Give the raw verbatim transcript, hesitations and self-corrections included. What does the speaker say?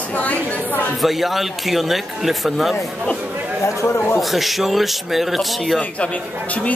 ויעל כיונק לפניו וכשורש מארץ צייה.